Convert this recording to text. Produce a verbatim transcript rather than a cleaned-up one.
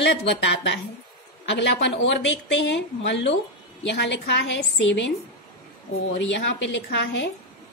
गलत बताता है। अगला अपन और देखते हैं। मान लो यहाँ लिखा है सेवन और यहाँ पे लिखा है।